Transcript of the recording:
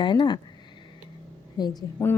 না। এই যে উনি।